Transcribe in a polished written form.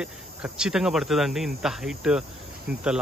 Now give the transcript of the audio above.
ఖచ్చితంగా పడుతుందండి. ఇంత హైట్, ఇంత.